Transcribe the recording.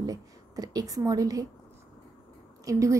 आहे. तर x module हे individual.